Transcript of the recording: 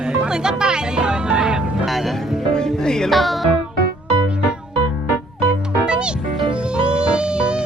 เหมือนกระต่ายเลย นี่ลูก